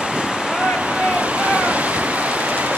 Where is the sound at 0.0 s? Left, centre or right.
Right.